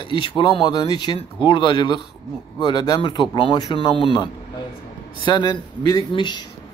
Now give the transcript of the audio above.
İş bulamadığın için hurdacılık, böyle demir toplama, şundan bundan. Evet abi. Senin birikmiş.